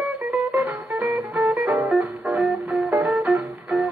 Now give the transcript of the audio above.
(no speech)